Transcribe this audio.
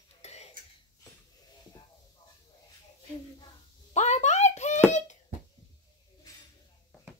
Bye-bye, pig!